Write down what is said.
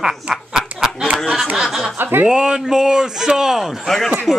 One more song. I got two more.